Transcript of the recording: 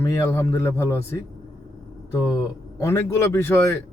আমি আলহামদুলিল্লাহ ভালো আছি। তো অনেকগুলো বিষয়।